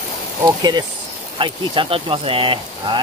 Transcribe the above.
OK です。はい、火ちゃんと合ってますね。は